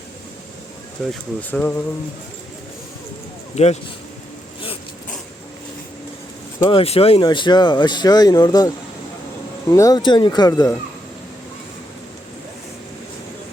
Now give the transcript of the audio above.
Taş bulsam. Gel. Lan aşağı in aşağı. Aşağı in oradan. Ne yapacaksın yukarıda?